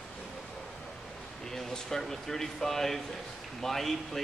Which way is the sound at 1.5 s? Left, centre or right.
Centre.